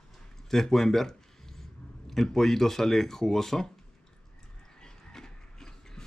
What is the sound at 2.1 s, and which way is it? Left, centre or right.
Speech, centre.